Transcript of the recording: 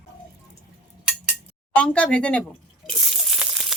লঙ্কা ভেজে নেব।